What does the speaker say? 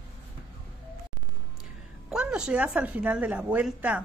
Cuando llegás al final de la vuelta,